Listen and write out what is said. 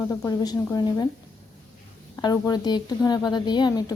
মতো পরিবেশন করে নেবেন। আর উপরে দিয়ে একটু ধনে পাতা দিয়ে আমি একটু।